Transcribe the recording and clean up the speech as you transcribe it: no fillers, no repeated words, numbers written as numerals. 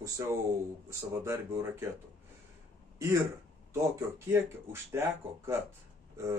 Pusiau savadarbių raketų. Ir tokio kiekio užteko, kad